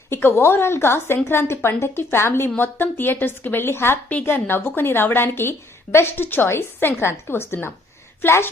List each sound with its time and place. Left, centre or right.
0.1 s a woman's voice: left